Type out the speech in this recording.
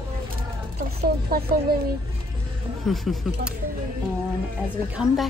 Also, Louie. As we come back